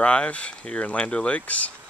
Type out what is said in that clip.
Drive here in Land O'Lakes.